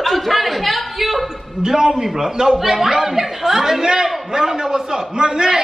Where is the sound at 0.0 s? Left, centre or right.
Centre.